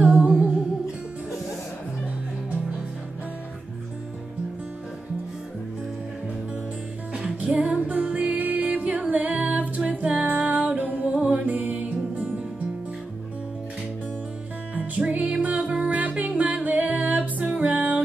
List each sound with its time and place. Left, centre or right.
0.0 s music: right
7.4 s music: right
14.8 s music: right